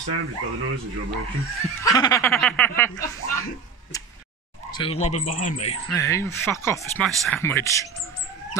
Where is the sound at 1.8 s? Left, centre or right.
Centre.